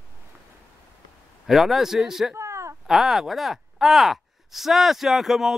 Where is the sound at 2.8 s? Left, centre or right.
Centre.